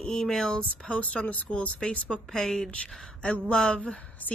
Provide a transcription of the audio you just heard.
Emails, post on the school's Facebook page. I love